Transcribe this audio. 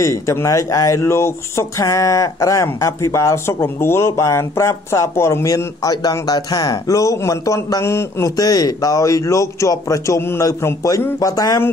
ចំណែកឯលោកសុខារាម អភិបាលស្រុករំដួល បានប្រាប់សារព័ត៌មានឲ្យដឹងដែរថា លោកមិនទាន់ដឹងនោះទេ ដោយលោកជាប់ប្រជុំនៅភ្នំពេញ។ បើតាម